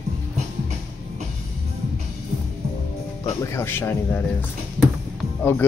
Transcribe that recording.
But look how shiny that is. Oh, good.